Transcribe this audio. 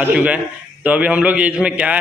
आ चुका है। तो अभी हम लोग इसमें क्या